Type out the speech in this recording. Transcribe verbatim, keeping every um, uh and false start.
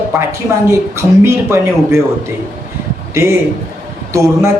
पाठीमागे खंबीरपणे उभे होते. ते तोरणा.